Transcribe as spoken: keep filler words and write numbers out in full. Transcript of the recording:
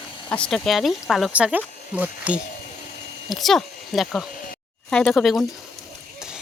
পাঁচটা কেয়ারি পালং শাকে ভর্তি, দেখছো? দেখো, আর দেখো বেগুন।